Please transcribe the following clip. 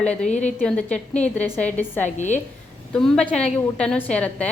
ಒಳ್ಳೆಯದು. ಈ ರೀತಿ ಒಂದು ಚಟ್ನಿ ಇದ್ದರೆ ಸೈಡ್ ಡಿಶ್ ಆಗಿ ತುಂಬ ಚೆನ್ನಾಗಿ ಊಟನೂ ಸೇರುತ್ತೆ.